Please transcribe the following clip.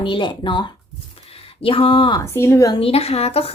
นี้แหละเนาะ ยี่ห้อสีเหลืองนี้นะคะก็